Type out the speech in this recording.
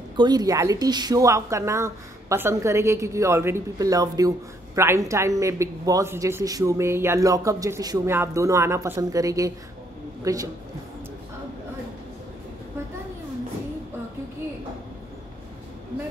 कोई reality show आप करना पसंद करेंगे? क्योंकि already people loved you prime time में बिग बॉस जैसे शो में या लॉकअप जैसे शो में आप दोनों आना पसंद करेंगे कुछ? पता नहीं ऑनेस्टली, क्योंकि मैं।